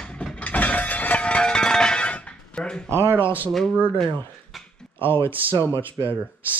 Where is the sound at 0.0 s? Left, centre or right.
Left.